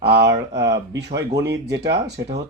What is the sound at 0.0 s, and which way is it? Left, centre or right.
Speech, right.